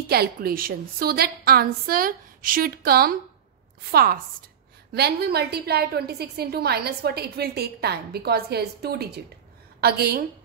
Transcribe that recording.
Calculation, so that answer should come fast. When we multiply 26 into minus 40, it will take time because here is 2 digit. Again,